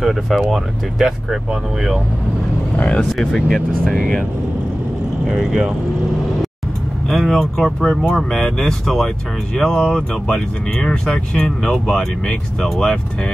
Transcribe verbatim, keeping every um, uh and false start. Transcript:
To it if I wanted to. Death grip on the wheel. All right, let's see if we can get this thing again. There we go. And we'll incorporate more madness. The light turns yellow, nobody's in the intersection, nobody makes the left hand.